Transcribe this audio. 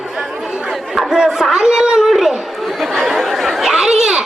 ಅದು ಸಾಲೆಲ್ಲ ನೋಡ್ರಿ. ಯಾರಿಗೆ?